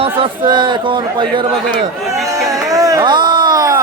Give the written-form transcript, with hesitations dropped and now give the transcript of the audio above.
মাছ আসছে এখন পাইকার বাজারে।